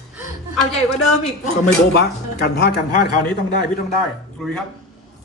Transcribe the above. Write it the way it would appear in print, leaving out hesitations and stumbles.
เอาใหญ่กว่าเดิมอีก ก็ไม่โบ๊ะบะกันพลาดกันพลาดคราวนี้ต้องได้พี่ต้องได้ลุยครับ